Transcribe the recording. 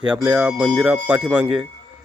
हे आपल्या मंदिरा पाठीमागे.